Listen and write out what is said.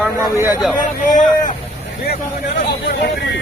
વયા જાઓ.